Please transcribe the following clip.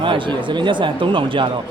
900ရှိတယ်။ဆံပင်ညှပ်ဆိုင်3000ကျတော့။